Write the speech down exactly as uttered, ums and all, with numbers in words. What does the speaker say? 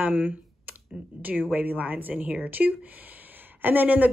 Um, do wavy lines in here too. And then in the